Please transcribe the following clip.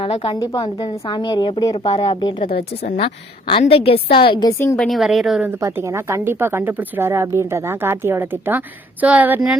கண்டிப்பாக வந்துட்டு அந்த சாமியார் எப்படி இருப்பார் அப்படின்றத வச்சு சொன்னால் அந்த கெஸ்ஸிங் பண்ணி வரைகிறவர் வந்து பார்த்தீங்கன்னா கண்டிப்பாக கண்டுபிடிச்சிடுவாரு அப்படின்றதான் கார்த்தியோட திட்டம். ஸோ அவர்.